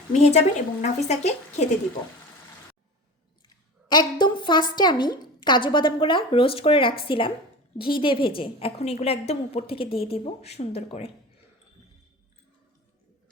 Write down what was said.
মেহেজাবিন এবং নাফিসাকে খেতে দিব। একদম ফার্স্টে আমি কাজু বাদামগুলো রোস্ট করে রাখছিলাম ঘি দিয়ে ভেজে, এখন এগুলো একদম উপর থেকে দিয়ে দিব সুন্দর করে।